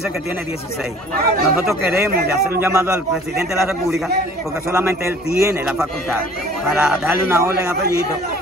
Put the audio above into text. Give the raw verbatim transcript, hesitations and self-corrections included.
Dice que tiene dieciséis. Nosotros queremos hacer un llamado al presidente de la República, porque solamente él tiene la facultad para darle una orden a Fellito.